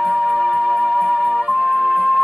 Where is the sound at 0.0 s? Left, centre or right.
Right.